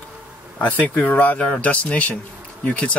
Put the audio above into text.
I think we've arrived at our destination. You kids